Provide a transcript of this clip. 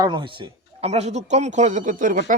হয়েছে। আমরা শুধু কম খরচে তৈরি করতাম।